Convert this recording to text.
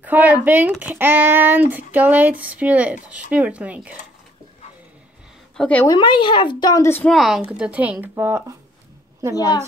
Carbink and Gallade Spirit Link. Okay, we might have done this wrong, the thing, but never mind.